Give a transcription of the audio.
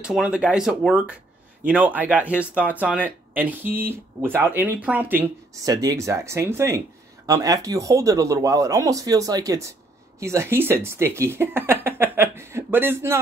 To one of the guys at work, you know, I got his thoughts on it, and he, without any prompting, said the exact same thing. After you hold it a little while, it almost feels like it's, he said sticky, but it's not.